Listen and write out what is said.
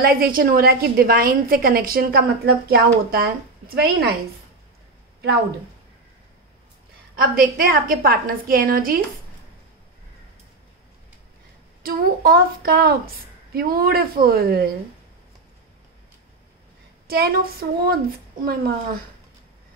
Realisation हो रहा है कि डिवाइन से कनेक्शन का मतलब क्या होता है। It's very nice, proud. अब देखते हैं आपके पार्टनर्स की energies. Two of Cups, beautiful. Ten of Swords, my माँ।